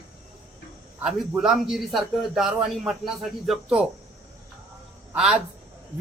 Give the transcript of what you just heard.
आम्ही गुलामगिरीसारखं दारू आणि मटणासाठी जगतो. आज.